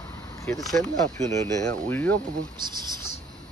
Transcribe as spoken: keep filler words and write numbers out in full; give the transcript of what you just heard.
Kedi sen ne yapıyorsun öyle ya? Uyuyor mu bu? Pis, pis, pis.